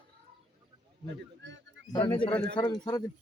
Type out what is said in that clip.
সারা দিন, সারা দিন, সারা দিন, সারা দিন।